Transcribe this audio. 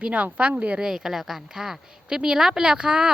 พี่น้องฟังเรื่อยๆ ก็แล้วกันค่ะ คลิปนี้ลาไปแล้วค่ะ